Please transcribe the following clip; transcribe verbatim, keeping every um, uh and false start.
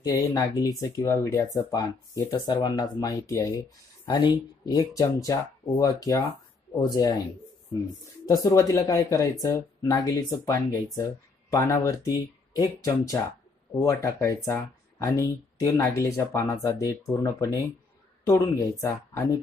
ते आहे नागिलीचं किंवा विड्याचं पान, हे तर सर्वांनाच माहिती आहे. आणि एक चमचा ओवा किंवा ओजयाईन. तर सुरुवातीला काय करायचं, नागिलीचं पान घ्यायचं, पानावरती एक चमचा ओवा टाकायचा आणि ते नागिलीच्या पानाचा देठ पूर्णपणे तोडून घ्यायचा आणि.